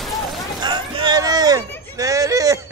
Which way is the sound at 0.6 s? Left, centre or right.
Centre.